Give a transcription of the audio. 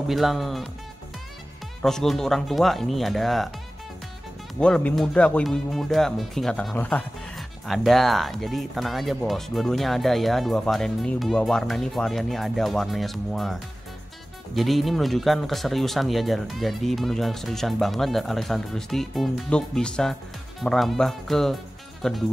Bilang rose gold untuk orang tua, ini ada. Gue lebih muda, gue ibu-ibu muda, mungkin katakanlah ada. Jadi tenang aja bos, dua-duanya ada ya, dua varian ini, dua warna ini variannya ada warnanya semua. Jadi ini menunjukkan keseriusan ya, jadi menunjukkan keseriusan banget dari Alexandre Christie untuk bisa merambah ke kedua.